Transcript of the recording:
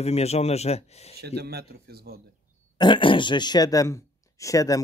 Wymierzone, że 7 metrów jest wody. Że 7.